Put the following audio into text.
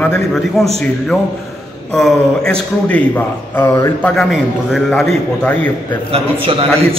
Una delibera di consiglio escludeva il pagamento dell'aliquota IRPEF, l'addizionale.